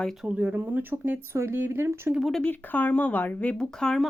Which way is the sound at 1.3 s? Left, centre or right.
Right.